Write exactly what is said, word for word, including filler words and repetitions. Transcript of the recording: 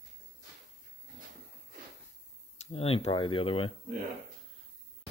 I think probably the other way. Yeah.